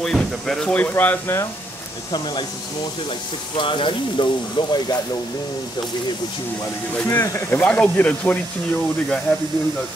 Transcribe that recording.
With the better toy fries now. They come in like some small shit, like 6 fries. Now you know nobody got no means over here but you, my nigga. Like, if I go get a 22-year-old nigga a Happy Meal, he like,